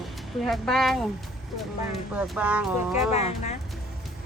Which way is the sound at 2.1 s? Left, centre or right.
Centre.